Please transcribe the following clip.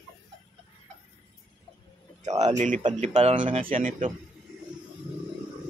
Tsaka lilipad-lipad lang siya nito.